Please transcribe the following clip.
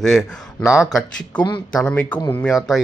நான் கட்சிக்கும் தலைமைக்கும் உண்மையாக தான்.